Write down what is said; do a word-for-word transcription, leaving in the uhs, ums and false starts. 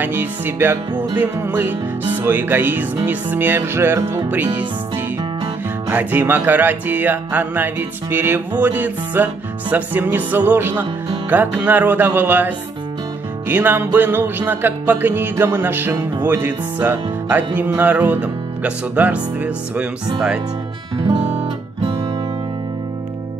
Себя губим мы, свой эгоизм не смея в жертву принести. А демократия, она ведь переводится совсем несложно, как народовласть. И нам бы нужно, как по книгам нашим водится, одним народом в государстве своем стать.